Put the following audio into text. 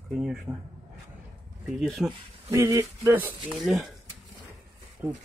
Конечно, передостили. Тут.